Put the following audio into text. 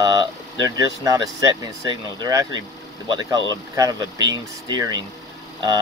They're just not accepting signals. They're actually what they call a kind of a beam steering.